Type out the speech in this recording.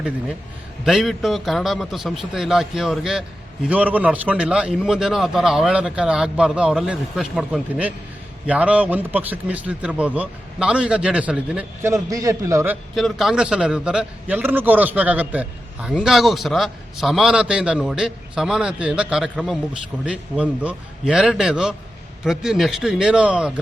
ಇದ್ದೀನಿ. ದಯವಿಟ್ಟು ಕನ್ನಡ ಮತ್ತು ಸಂಸ್ಕೃತಿ ಇಲಾಖೆಯವರಿಗೆ ಇದುವರೆಗೂ ನಡ್ಸ್ಕೊಂಡಿಲ್ಲ, ಇನ್ನು ಮುಂದೇನೋ ಆ ಥರ ಅವಹೇಳನಕಾರಿ ಆಗಬಾರ್ದು. ಅವರಲ್ಲಿ ರಿಕ್ವೆಸ್ಟ್ ಮಾಡ್ಕೊತೀನಿ. ಯಾರೋ ಒಂದು ಪಕ್ಷಕ್ಕೆ ಮೀಸಲಿತ್ತಿರ್ಬೋದು. ನಾನು ಈಗ ಜೆಡಿಎಸ್ಸಲ್ಲಿದ್ದೀನಿ, ಕೆಲವರು ಬಿಜೆಪಿಲವ್ರೆ, ಕೆಲವರು ಕಾಂಗ್ರೆಸ್ಸಲ್ಲಿ ಇರ್ತಾರೆ. ಎಲ್ಲರನ್ನೂ ಗೌರವಿಸ್ಬೇಕಾಗತ್ತೆ. ಹಂಗಾಗೋಸ್ಕರ ಸಮಾನತೆಯಿಂದ ನೋಡಿ, ಸಮಾನತೆಯಿಂದ ಕಾರ್ಯಕ್ರಮ ಮುಗಿಸ್ಕೊಡಿ ಒಂದು. ಎರಡನೇದು, ಪ್ರತಿ ನೆಕ್ಸ್ಟು ಇನ್ನೇನೋ.